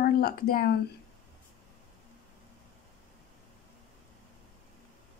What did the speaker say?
Lockdown.